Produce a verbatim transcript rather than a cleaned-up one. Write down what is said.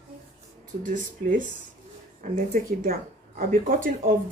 to this place and then take it down. I'll be cutting off.